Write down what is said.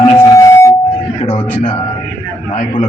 గారికి, ఇక్కడ వచ్చిన నాయకుల.